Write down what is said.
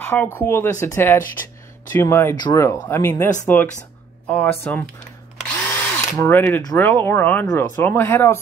How cool this attached to my drill. I mean, this looks awesome. We're ready to drill or undrill. So I'm gonna head outside.